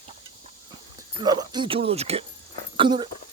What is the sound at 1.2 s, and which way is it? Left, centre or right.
Speech, centre.